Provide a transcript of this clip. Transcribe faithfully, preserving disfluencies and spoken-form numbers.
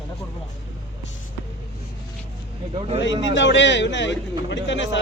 ಹಿಂದಿಂದ ಹೊಡಿ, ಇವನೇ ಹೊಡಿತಾನೆ.